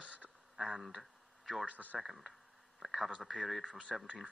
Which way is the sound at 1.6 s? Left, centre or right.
Right.